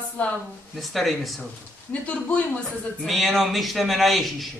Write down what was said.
Славу. Nestarejme se o to. Не турбуємося за це. My jenom myšleme na Ježíše.